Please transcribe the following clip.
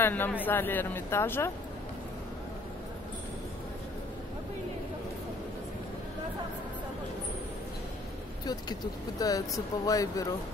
Центральном зале Эрмитажа. Тетки тут пытаются по вайберу.